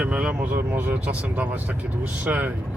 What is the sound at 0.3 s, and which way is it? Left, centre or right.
Speech, right.